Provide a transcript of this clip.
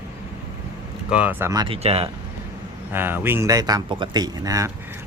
ก็สามารถที่จะ วิ่งได้ตามปกตินะฮะ